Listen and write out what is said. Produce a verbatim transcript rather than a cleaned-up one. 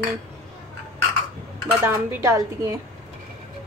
बादाम भी डाल दिए।